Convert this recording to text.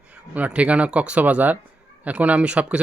ওনার ঠিকানা কক্সবাজার। এখন আমি সব কিছু।